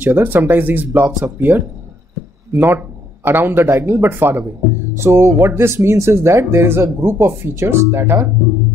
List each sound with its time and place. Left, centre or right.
0.0 s a man's voice: right